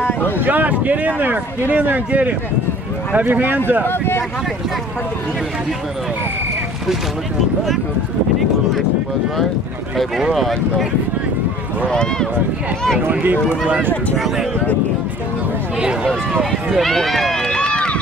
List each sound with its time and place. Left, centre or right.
0.0 s speech: left
0.4 s a man's voice: right
3.8 s speech: left
10.3 s speech: centre
11.9 s speech: centre
14.1 s speech: centre
16.7 s run: centre; by 18.0 s left